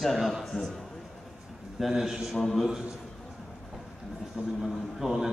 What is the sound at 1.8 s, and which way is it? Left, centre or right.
Speech, centre.